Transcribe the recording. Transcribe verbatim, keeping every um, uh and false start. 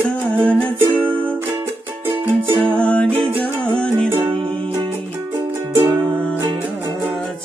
छु छाडी जानेलाई माया।